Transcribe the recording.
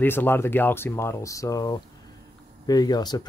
At least a lot of the Galaxy models. So there you go. So